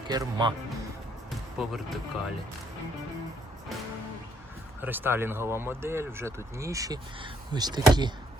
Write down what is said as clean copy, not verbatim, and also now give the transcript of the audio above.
Керма по вертикалі. Рестайлінгова модель, вже тут ніші ось такі.